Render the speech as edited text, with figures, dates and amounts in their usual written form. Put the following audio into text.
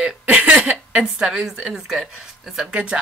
And stuff. It was good and stuff. Good job.